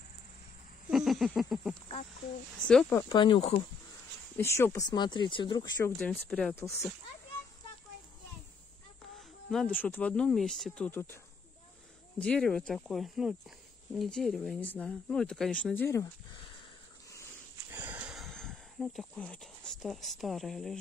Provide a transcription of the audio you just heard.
Все, понюхал. Еще посмотрите, вдруг еще где-нибудь спрятался. Надо ж вот в одном месте тут вот дерево такое. Ну, не дерево, я не знаю. Ну, это, конечно, дерево. Ну, такое вот старое лежит.